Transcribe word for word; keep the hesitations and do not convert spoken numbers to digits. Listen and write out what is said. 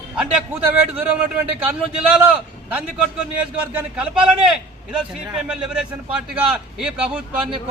అంటే కూతవేటు దూరం ఉన్నటువంటి కర్నూలు జిల్లాలో నందికొట్కూరు నియోజకవర్గాన్ని కలపాలని ఈరోజు సిపిఎంఎల్ లిబరేషన్ పార్టీగా ఈ ప్రభుత్వాన్ని.